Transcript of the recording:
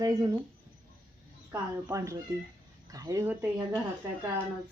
काय जणू काळं पांढरं ती काय होतं ह्या घरात काय कळानाच.